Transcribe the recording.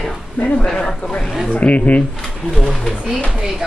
Might have better luck over here. Mm-hmm. See? There you go.